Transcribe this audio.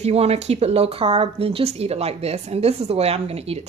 If you want to keep it low carb, then just eat it like this. And this is the way I'm going to eat it.